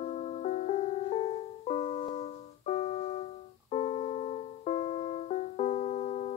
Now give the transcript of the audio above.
(no speech)